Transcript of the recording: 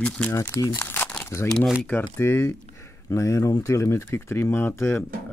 Být nějaký zajímavý karty, nejenom ty limitky, které máte.